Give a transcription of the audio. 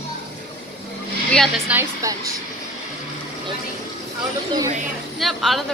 We got this nice bench. Out of the rain. Yep, out of the